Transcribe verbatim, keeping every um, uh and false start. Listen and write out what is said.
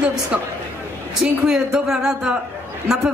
Widowisko. Dziękuję, dobra rada. Na pewno.